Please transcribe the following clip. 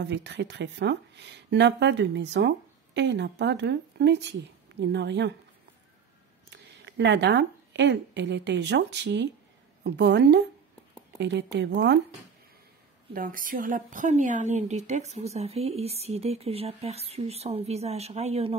Avait très très faim, n'a pas de maison et n'a pas de métier. Il n'a rien. La dame, elle, elle était gentille, bonne, elle était bonne. Donc, sur la première ligne du texte, vous avez ici, dès que j'aperçus son visage rayonnant.